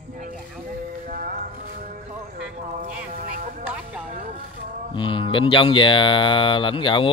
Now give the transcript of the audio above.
Khô tha hồ nha, hôm nay cúng quá trời luôn. Ừ, bên trong về lãnh gạo.